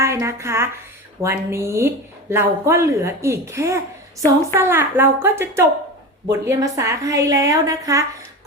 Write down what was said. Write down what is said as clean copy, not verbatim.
นะคะ วันนี้เราก็เหลืออีกแค่2สระเราก็จะจบบทเรียนภาษาไทยแล้วนะคะ